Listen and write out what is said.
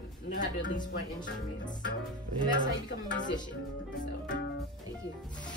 Know how to do at least one instrument. And that's how you become a musician. So, thank you.